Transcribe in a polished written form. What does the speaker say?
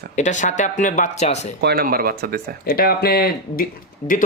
এটার সাথে আপনার বাচ্চা আছে। কয় নাম্বার বাচ্চা দিছে? এটা আপনি দ্বিতীয়।